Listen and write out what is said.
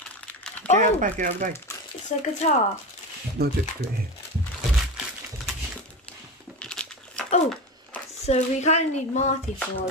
Get out of the bag, get out of the bag. It's a guitar. No, do it here. Oh, so we kind of need Marty for